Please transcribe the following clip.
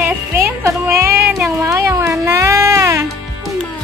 Es krim permen, yang mau yang mana? Aku mau.